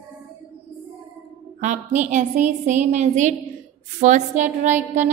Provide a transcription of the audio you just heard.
आपने ऐसे ही same as it first letter write करना।